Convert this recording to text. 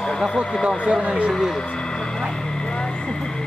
На фотке-то он все равно не шевелится.